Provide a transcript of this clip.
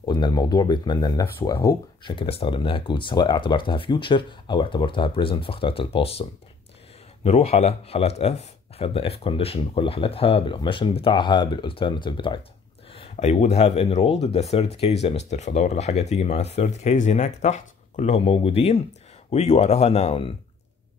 قلنا الموضوع بيتمنى لنفسه اهو، عشان كده استخدمناها could، سواء اعتبرتها future أو اعتبرتها present فاخترت ال past simple. نروح على حالات if. اخدنا if condition بكل حالاتها، بال omission بتاعها، بال alternative بتاعتها. I would have enrolled، the third case يا مستر، فدور على حاجة تيجي مع ال third case هناك تحت، كلهم موجودين، ويجي وراها noun.